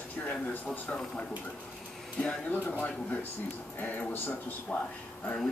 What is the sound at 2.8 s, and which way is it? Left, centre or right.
A man's voice, left.